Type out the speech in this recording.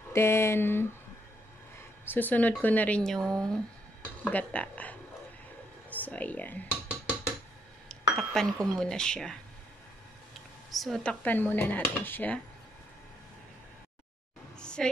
Then, susunod ko na rin yung gata. So, ayan. Takpan ko muna siya. So, takpan muna natin siya. So,